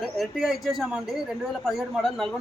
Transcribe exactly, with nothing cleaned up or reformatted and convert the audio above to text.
Ertiga ఇచ్చేసామండి. రెండు వేల పదిహేడు మోడల్, నల్గొండ.